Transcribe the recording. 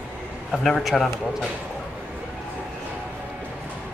I've never tried on a bow tie before.